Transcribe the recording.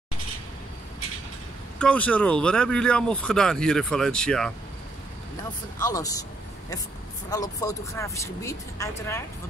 Koos en Roel, wat hebben jullie allemaal gedaan hier in Valencia? Nou, van alles. Vooral op fotografisch gebied, uiteraard. Want